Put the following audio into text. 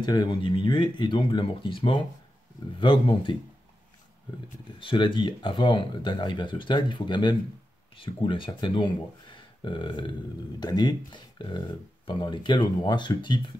Intérêts vont diminuer et donc l'amortissement va augmenter. Cela dit, avant d'en arriver à ce stade, il faut quand même qu'il se coule un certain nombre d'années pendant lesquelles on aura ce type.